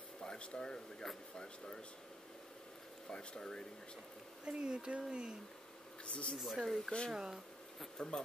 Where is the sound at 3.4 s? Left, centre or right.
Centre.